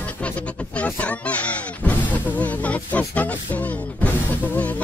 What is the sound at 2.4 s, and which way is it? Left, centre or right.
Music, centre.